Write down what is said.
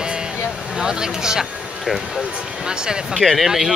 מאוד רגישה. כן. מה שלפעמים כן, היא.